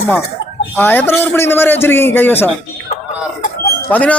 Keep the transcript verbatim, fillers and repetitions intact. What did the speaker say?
ஆமாம். எத்தனை உருப்படி இந்த மாதிரி வச்சிருக்கீங்க கைவசம்? பதினாறு.